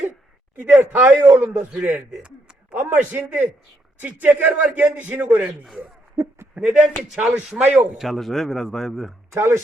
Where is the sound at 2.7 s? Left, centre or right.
Right.